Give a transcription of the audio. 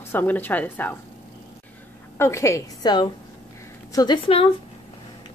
So I'm gonna try this out. Okay, so this smells.